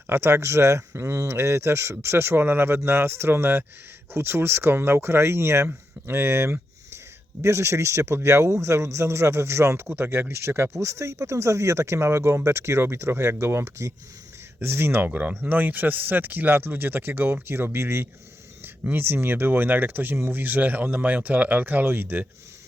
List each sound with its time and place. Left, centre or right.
0.1 s speech: right
14.6 s speech: right
15.1 s speech: right